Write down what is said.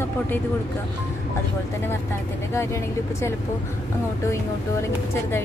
Support ചെയ്ത് കൊടുക്കുക. അതുപോലെ തന്നെ വർത്തമാനത്തിന്റെ കാര്യമാണെങ്കിലും ഇപ്പോൾ ചിലപ്പോൾ അങ്ങോട്ടോ ഇങ്ങോട്ടോ അല്ലെങ്കിൽ ചെറുതായിട്ട്.